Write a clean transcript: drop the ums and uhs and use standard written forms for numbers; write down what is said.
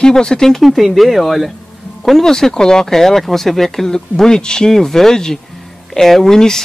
Que você tem que entender, olha, quando você coloca ela, que você vê aquele bonitinho verde, é o